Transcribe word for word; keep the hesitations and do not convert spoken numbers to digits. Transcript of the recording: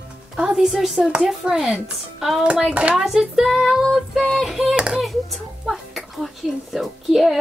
Oh, these are so different. Oh my gosh, it's the elephant. Oh my gosh, he's so cute.